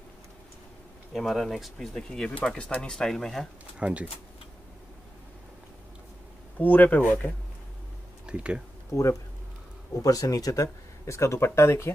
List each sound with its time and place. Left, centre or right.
1.1 s speech: centre
3.8 s speech: centre
6.6 s speech: left
8.3 s speech: centre
10.0 s speech: left
11.1 s speech: left